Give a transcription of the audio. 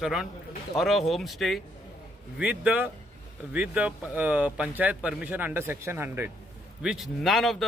Restaurant or a homestay with the panchayat permission under section 100, which none of the